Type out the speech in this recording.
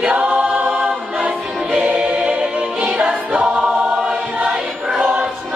На земле и достойно, и прочно.